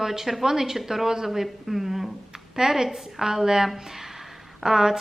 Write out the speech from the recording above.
Червоний чи то розовий перець, але це